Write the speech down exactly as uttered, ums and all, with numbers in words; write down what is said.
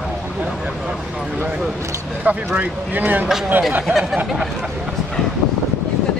Coffee break, Union.